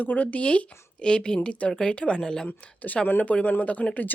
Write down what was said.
গুঁড়ো দিয়েই এই ভেন্ডির তরকারিটা বানালাম। তো সামান্য পরিমাণ মতো এখন একটু।